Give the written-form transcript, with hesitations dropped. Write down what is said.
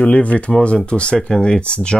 You leave it more than 2 seconds, it's